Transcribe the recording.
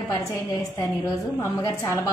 పరిచయం చేస్తాను ఈరోజు. మా అమ్మగారు చాలా బాగా.